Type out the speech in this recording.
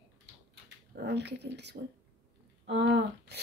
I'm kicking this one. Ah.